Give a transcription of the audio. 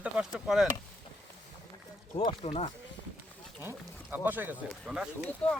কষ্ট করেন। কষ্ট না। অভ্যাস হয়ে গেছে। তো।